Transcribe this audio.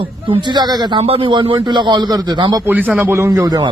तुमची जागा आहे का? थांबा, मी 112 ला कॉल करते. थांबा, पोलिसांना बोलवून घेऊ दे मला.